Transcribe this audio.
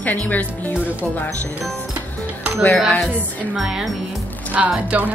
Kenny wears beautiful lashes. Whereas lashes in Miami don't